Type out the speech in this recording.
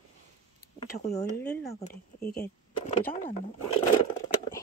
자꾸 열릴라 그래. 이게 고장났나?